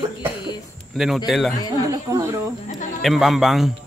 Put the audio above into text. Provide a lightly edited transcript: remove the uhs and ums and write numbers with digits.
De Nutella. ¿Dónde los compró? En Bam Bam.